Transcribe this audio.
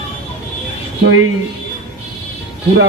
তো এই পুরা।